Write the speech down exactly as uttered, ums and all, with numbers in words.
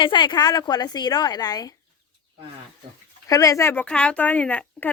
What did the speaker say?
ใส่ข้าวละขวดละสี่ร้อยไร ป้าตัว เขาเลยใส่บอกข้าวตอนนี้นะ